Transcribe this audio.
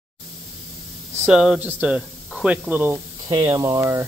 So just a quick little KMR